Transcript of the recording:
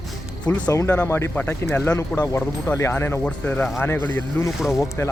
Full ಸೌಂಡನ್ನು ಮಾಡಿ ಪಟಾಕಿನ ಎಲ್ಲನೂ ಕೂಡ ಹೊಡೆದ್ಬಿಟ್ಟು ಅಲ್ಲಿ ಆನೆನ ಓಡಿಸ್ತಾ ಇದ್ದಾರೆ. ಆನೆಗಳು ಎಲ್ಲೂ ಕೂಡ ಹೋಗ್ತಾ ಇಲ್ಲ.